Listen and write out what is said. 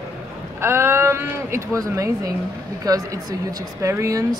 It was amazing because it's a huge experience.